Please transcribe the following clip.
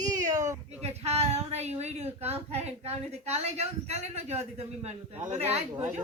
કે ઠા અવરાયું વળ્યું, કામ થાય ને કામ નથી. કાલે જાવ ને કાલે ન જવા દીધો મહેમાન. બધા આજ ગોજો.